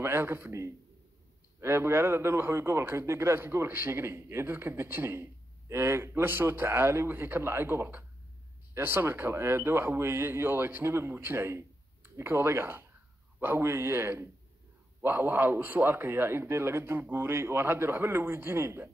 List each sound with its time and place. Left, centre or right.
0.0 s a man's voice: right
0.5 s a man's voice: right
1.6 s a man's voice: right